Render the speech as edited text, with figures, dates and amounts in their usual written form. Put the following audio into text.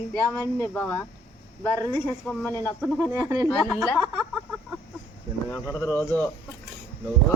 ఏమని మీ బావ బర్రెలు తీసేసుకోమని నేను వస్తున్నాను అని. చిన్నగా అంటాడు రోజు నువ్వు.